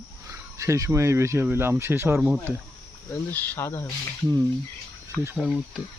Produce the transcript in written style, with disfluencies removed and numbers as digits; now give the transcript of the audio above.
সেই সময় বেশি হবে আম শেষ হওয়ার মুহূর্তে। কিন্তু স্বাদ হয় ভালো। শেষ হওয়ার মুহূর্তে।